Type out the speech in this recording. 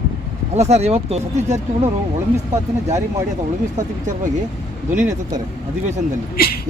ಅಲ್ಲ ಸರ್, ಇವತ್ತು ಸತೀಶ್ ಜಾರಕಿಹೊಳಿ ಅವರು ಒಳ ಮೀಸಲಾತಿನ ಜಾರಿ ಮಾಡಿ ಅಥವಾ ಒಳ ಮೀಸಲಾತಿ ವಿಚಾರವಾಗಿ ಧ್ವನಿ ಎತ್ತುತ್ತಾರೆ ಅಧಿವೇಶನದಲ್ಲಿ.